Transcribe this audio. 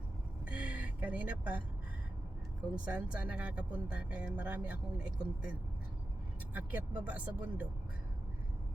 Kanina pa, kung saan saan nakakapunta, kaya marami akong na-content. Akyat baba sa bundok.